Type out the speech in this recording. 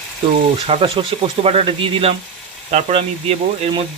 তো সাদা সর্ষে পোস্ত বাটাটা দিয়ে দিলাম। তারপর আমি দেবো এর মধ্যে।